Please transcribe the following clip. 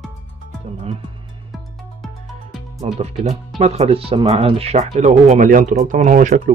تمام، نضف كده مدخل السماعة الشحن لو هو مليان تراب. طبعا هو شكله.